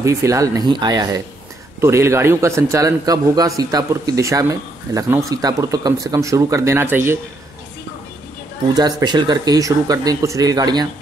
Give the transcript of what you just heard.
अभी फ़िलहाल नहीं आया है। तो रेलगाड़ियों का संचालन कब होगा सीतापुर की दिशा में? लखनऊ सीतापुर तो कम से कम शुरू कर देना चाहिए, पूजा स्पेशल करके ही शुरू कर दें कुछ रेलगाड़ियाँ।